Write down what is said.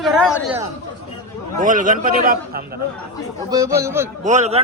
बोल गणपती बाप, थांब जरा. बोल.